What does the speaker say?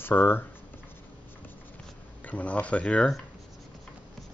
Fur coming off of here.